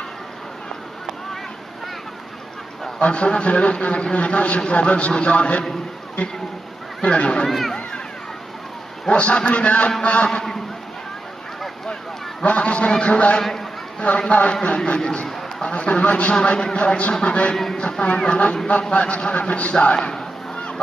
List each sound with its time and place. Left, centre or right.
3.0 s a man's voice: left
7.4 s speech: centre
9.1 s a man's voice: left
11.9 s a man's voice: left
19.8 s a man's voice: left